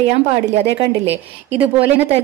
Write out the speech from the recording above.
ചെയ്യാൻ പാടില്ല. അതേ കണ്ടില്ലേ, ഇതുപോലെ.